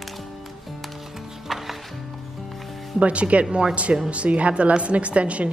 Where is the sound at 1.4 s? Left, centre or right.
Centre.